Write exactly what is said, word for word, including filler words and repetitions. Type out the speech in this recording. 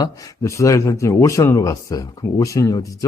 근데 주사위 던지면 ocean으로 갔어요. 그럼 ocean이 어디죠?